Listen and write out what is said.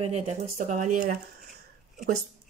Vedete questo cavaliere, questo.